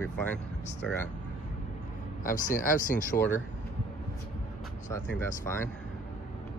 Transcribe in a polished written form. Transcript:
Be fine. Still got. I've seen shorter, so I think that's fine.